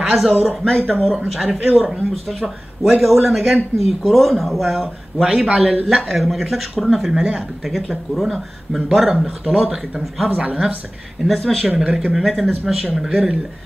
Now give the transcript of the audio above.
عزا وأروح ميتم وأروح مش عارف إيه وأروح من المستشفى واجي أقول أنا جاتني كورونا واعيب على لا، ما جاتلكش كورونا في الملاعب، انت جاتلك كورونا من بره، من اختلاطك، انت مش محافظ على نفسك. الناس ماشية من غير كمامات، الناس ماشية من غير.